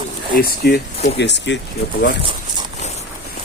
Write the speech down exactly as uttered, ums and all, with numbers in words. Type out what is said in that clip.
Eski, çok eski yapılar.